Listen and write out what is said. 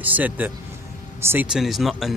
Said that Satan is not an